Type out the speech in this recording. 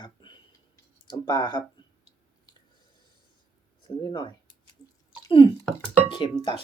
น้ำปลาครับ สักนิดหน่อย เค็มตัด